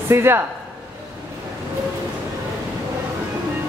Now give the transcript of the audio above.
Sija.